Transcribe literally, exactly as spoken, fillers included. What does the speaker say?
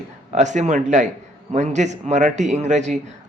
असे म्हटले आहे. म्हणजेच मराठी, इंग्रजी.